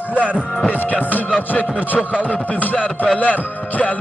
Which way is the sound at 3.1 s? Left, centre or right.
Left.